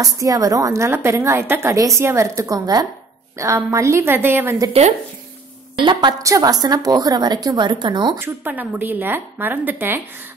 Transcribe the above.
ஜாஸ்தியாக வரும். அதனால பெருங்காயத்தை கடைசியாக வறுத்துக்கோங்க. மல்லி விதையை வந்துட்டு நல்லா பச்சை வாசனை போகிற வரைக்கும் வறுக்கணும். ஷூட் பண்ண முடியல, மறந்துட்டேன்.